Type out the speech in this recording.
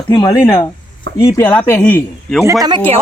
થી મળી ને ઈ પેલા પહેી. એટલે એવું હોય? તમે.